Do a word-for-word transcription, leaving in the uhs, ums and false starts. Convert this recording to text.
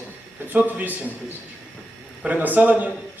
п'ятсот вісім тисяч. При населенні.